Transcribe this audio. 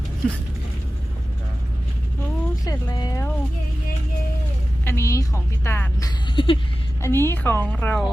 โอ้เสร็จแล้ว เย่เย่เย่ อันนี้ของพี่ตาล อันนี้ของเรา